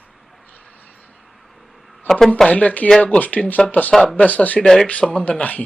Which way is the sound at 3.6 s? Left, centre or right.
Centre.